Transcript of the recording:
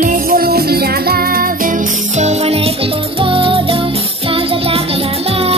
Mydło lubi zabawę, chowanego pod wodą, każda taka zabawa.